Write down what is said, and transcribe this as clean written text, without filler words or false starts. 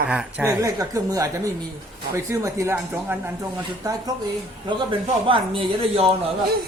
ฮะใช่ แรกๆกับเครื่องมืออาจจะไม่มีไปซื้อมาทีละอันสองอันอันสองอันสุดท้ายครบเองเราก็เป็นพ่อบ้านเมียจะได้ยอหน่อยว่า